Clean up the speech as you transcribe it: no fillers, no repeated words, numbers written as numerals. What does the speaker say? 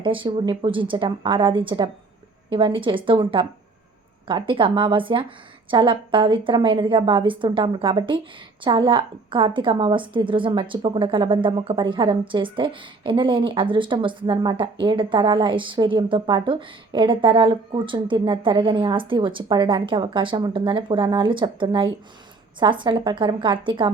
అంటే శివుడిని పూజించటం, ఆరాధించటం ఇవన్నీ చేస్తూ ఉంటాం. కార్తీక అమావాస్య చాలా పవిత్రమైనదిగా భావిస్తుంటాము కాబట్టి చాలా కార్తీక అమావాస్య తిథి రోజు మర్చిపోకుండా కలబంద మొక్క పరిహారం చేస్తే ఎనలేని అదృష్టం వస్తుందన్నమాట. 7 తరాల ఐశ్వర్యంతో పాటు 7 తరాలు కూర్చుని తిన్న తరగని ఆస్తి వచ్చి పడడానికి అవకాశం ఉంటుందని పురాణాలు చెప్తున్నాయి. శాస్త్రాల ప్రకారం కార్తీక.